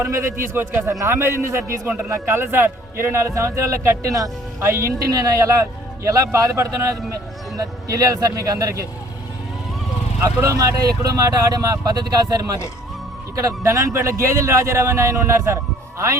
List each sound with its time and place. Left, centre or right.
0.0 s a man's voice: right
0.9 s a man's voice: right
10.4 s a man's voice: right